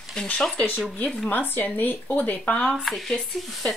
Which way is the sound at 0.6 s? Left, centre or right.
Left.